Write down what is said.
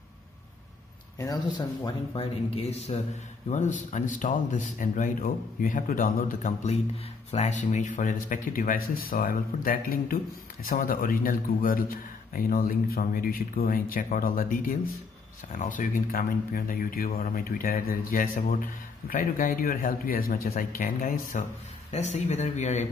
And also some important point, in case you want to uninstall this Android O, you have to download the complete flash image for your respective devices. So I will put that link to some of the original Google link from where you should go and check out all the details. So, and also you can comment me on the YouTube or on my Twitter at the GI support. I'll try to guide you or help you as much as I can, guys. So let's see whether we are able.